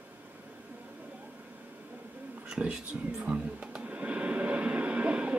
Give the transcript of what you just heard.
Schlecht zu empfangen.